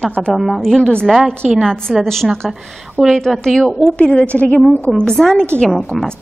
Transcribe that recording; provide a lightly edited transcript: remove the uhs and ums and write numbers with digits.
Shunaqa deyapman, yulduzlar kiyinadi sizlarda shunaqa. Ular aytyapti, yo'q, u передача larga mumkin, bizanikiga mumkin emas.